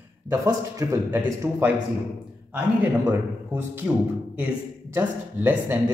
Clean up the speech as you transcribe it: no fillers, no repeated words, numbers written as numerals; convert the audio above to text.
The first triple, that is 250. I need a number whose cube is just less than this.